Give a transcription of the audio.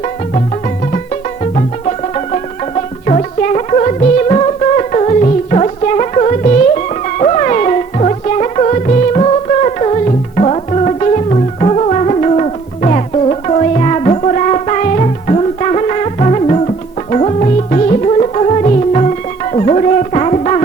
শস্যা খুদি মুখ তুলি, শস্যা খুদি, শস্যা খুদি মুখ তুলি, কত যে মুই খোয়ানো, এত খোয়া ভোকরা পায়রা মন তাহনা পানু, ও মুই কি ভুল করিনু, ওরে কার।